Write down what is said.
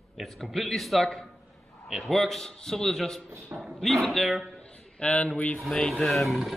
It's completely stuck. It works, so we'll just leave it there. And we've made